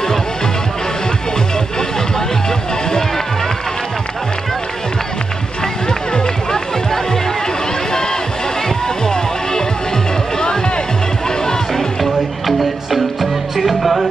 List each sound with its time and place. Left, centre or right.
5.9 s music: left
8.6 s music: left
11.7 s music: centre